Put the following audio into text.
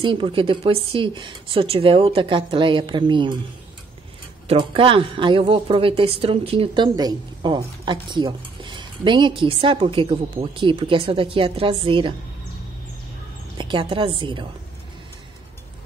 Porque depois, se eu tiver outra catleia pra mim trocar, aí eu vou aproveitar esse tronquinho também, ó, aqui, ó. Bem aqui, sabe por que que eu vou pôr aqui? Porque essa daqui é a traseira. Aqui é a traseira, ó.